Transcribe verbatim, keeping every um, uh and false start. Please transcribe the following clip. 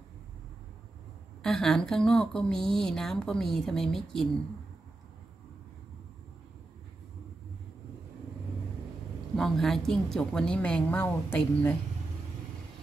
อาหารข้างนอกก็มีน้ำก็มีทำไมไม่กิน มองหาจิ้งจกวันนี้แมงเม่าเต็มเลย